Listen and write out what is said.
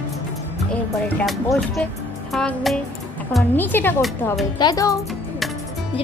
এরপর এটা বসবে, থাকবে। এখন নিচেটা করতে হবে, তাই তো?